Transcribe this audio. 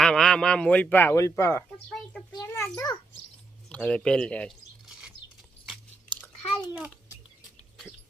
આમ આમ આમ ઓલપા ઓલપા. અરે પેલ. ખાલો.